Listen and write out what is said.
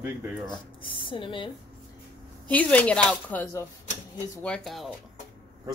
Big they are. Cinnamon. He's bringing it out because of his workout.